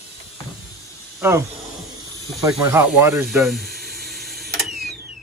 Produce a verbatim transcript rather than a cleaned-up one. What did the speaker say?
Oh, looks like my hot water's done.